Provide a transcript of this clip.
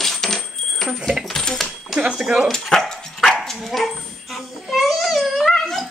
Okay. He wants to go.